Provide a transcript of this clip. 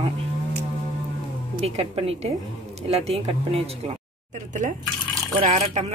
இப்படி கட் பண்ணிவிட்டு எல்லாத்தையும் கட் பண்ணி வச்சுக்கலாம். பாத்திரத்தில் ஒரு அரை டம்ளர்.